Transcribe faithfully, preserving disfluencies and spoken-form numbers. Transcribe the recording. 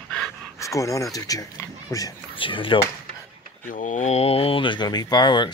What's going on out there, Jack? What is it? Say hello. Oh, there's gonna be fireworks.